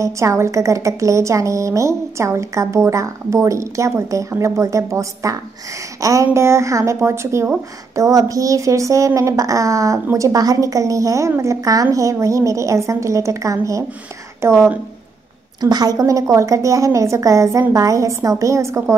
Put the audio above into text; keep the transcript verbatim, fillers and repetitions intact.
चावल का घर तक ले जाने में, चावल का बोरा, बोरी क्या बोलते हैं हम लोग, बोलते हैं बस्ता। एंड हाँ, मैं पहुंच चुकी हूँ। तो अभी फिर से मैंने आ, मुझे बाहर निकलनी है, मतलब काम है, वही मेरे एग्ज़ाम रिलेटेड काम है। तो भाई को मैंने कॉल कर दिया है, मेरे जो कज़न भाई है स्नोपी, उसको कॉल।